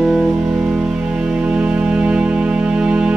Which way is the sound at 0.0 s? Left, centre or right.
Centre.